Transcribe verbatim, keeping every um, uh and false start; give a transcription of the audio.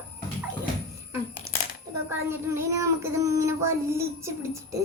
അയ്യോ. ആ, ഇതൊക്കെ കളഞ്ഞിട്ടുണ്ട്. ഇനി നമുക്കിത് ഇങ്ങനെ വലിച്ച് പിടിച്ചിട്ട്.